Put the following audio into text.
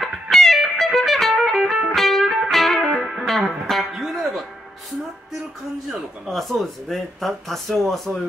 言うならば詰まってる感じなのかな。あ、そうですね。多少はそういう。